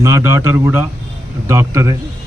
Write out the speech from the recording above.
నా డాటర్ కూడా డాక్టరే.